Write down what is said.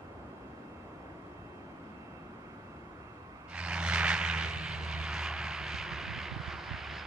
(no speech)